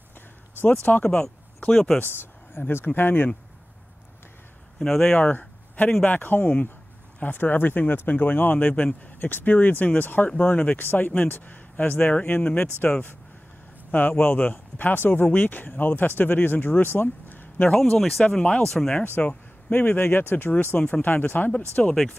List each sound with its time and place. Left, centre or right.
0.8 s speech: left
1.7 s speech: centre
2.0 s speech: left
4.7 s speech: centre
5.1 s a sound: left
6.0 s speech: left
10.8 s speech: left
17.7 s speech: centre
18.2 s speech: centre
19.2 s speech: left
21.8 s speech: centre